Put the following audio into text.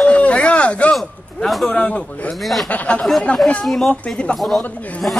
Teka, go! Round 2, round 2. 1 minute. Ang cute ng pisngi mo, pwede pa kurot.